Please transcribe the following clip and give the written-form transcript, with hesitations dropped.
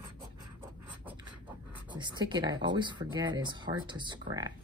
This ticket, I always forget, is hard to scratch.